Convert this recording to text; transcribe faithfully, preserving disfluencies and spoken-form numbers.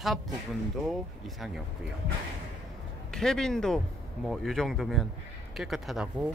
Top 부분도 이상이 없고요. 캐빈도 뭐 이 정도면 깨끗하다고.